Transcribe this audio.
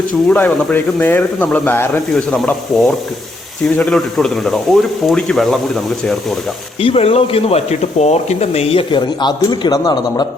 ചൂടായി വന്നപ്പോഴേക്കും നേരത്തെ നമ്മൾ മാരിനേറ്റ് ചെയ്ത് വെച്ച നമ്മുടെ പോർക്ക് ചീനിച്ചട്ടിലോട്ട് ഇട്ട് കൊടുത്തിട്ടുണ്ട് കേട്ടോ. ഒരു പൊടിക്ക് വെള്ളം കൂടി നമുക്ക് ചേർത്ത് കൊടുക്കാം. ഈ വെള്ളമൊക്കെ ഒന്ന് വറ്റിയിട്ട് പോർക്കിന്റെ നെയ്യൊക്കെ ഇറങ്ങി അതിൽ കിടന്നാണ് നമ്മുടെ